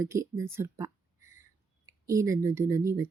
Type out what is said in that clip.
ಬಗ್ಗೆ ನಾನು ಸ್ವಲ್ಪ ಏನನ್ನೋದು ನಾನು ಇವತ್ತು.